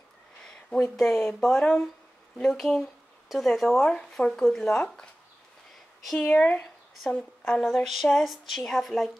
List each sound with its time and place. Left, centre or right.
0.5 s speech: centre
6.1 s a woman's voice: centre
7.6 s speech: centre